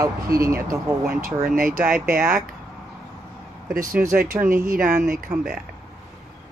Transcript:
Heating it the whole winter, and they die back. But as soon as I turn the heat on, they come back.